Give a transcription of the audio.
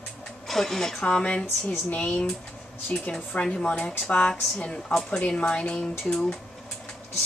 Put in the comments his name so you can friend him on Xbox, and I'll put in my name too.